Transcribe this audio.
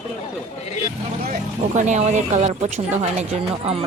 ওখানে আমাদের কালার পছন্দ হয় না জন্য আমরা।